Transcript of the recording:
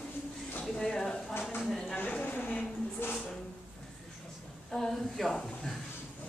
Steht da ja vorne in der Mitte von dem sitzt und ja.